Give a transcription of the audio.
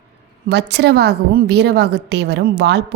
வச்சிரவாகுவும் வீரவாகுத்தேவரும் வாள்.